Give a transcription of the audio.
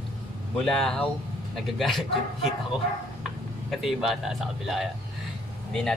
Bulahaw, nagagalit yung tita ko. Kasi yung bata sa kabila. Hindi.